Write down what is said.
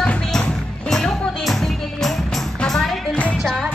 में खेलों को देखने के लिए हमारे दिल में चाह।